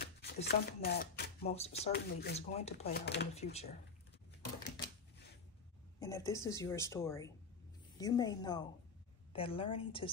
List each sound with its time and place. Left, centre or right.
0.0 s speech: left
5.9 s speech: centre